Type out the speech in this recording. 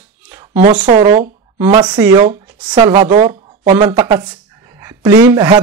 موسورو، ماسيو، سلفادور ومنطقة بليم.